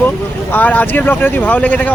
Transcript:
আর আজকের ব্লগটা যদি ভালো লেগে থাকে।